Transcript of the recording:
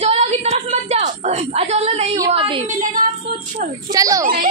Azolla की तरफ मत जाओ, अजोला नहीं हुआ अभी। मिलेगा आपको। चलो।